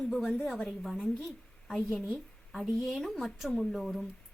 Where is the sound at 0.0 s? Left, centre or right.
Centre.